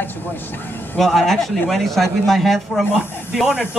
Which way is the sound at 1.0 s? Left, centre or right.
Centre.